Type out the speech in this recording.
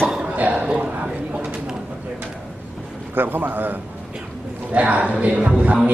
จะ เพิ่มเข้ามาเออ และอาจจะเป็นผู้ทำ